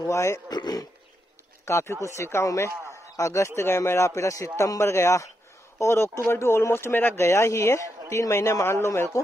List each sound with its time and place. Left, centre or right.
0.0 s a man's voice: left
0.5 s speech: left
1.7 s a man's voice: left